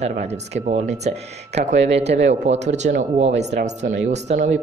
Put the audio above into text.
Valjevske bolnice. Kako je VTV-u potvrđeno, u ovoj zdravstvenoj ustanovi